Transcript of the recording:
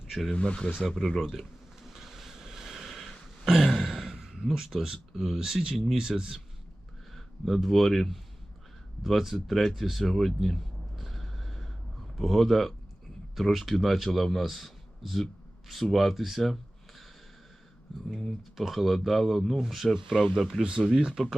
Чарівна краса природи. Ну що, січень місяць на дворі, 23 сьогодні. Погода трошки почала в нас псуватися. От, похолодало. Ну, ще, правда, плюсові.